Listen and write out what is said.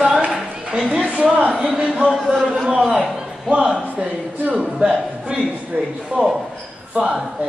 In this one, you can hold a little bit more like 1, straight, 2, back, 3, straight, 4, 5.